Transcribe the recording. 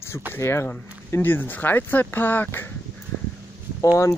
Zu klären. In diesem Freizeitpark. Und